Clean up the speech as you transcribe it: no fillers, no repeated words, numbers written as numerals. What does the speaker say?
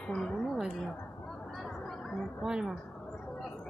Луну возьму. Ну, пальма.